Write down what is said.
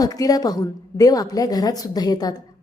भक्तीला पाहून देव आपल्या घरात सुद्धा येतात.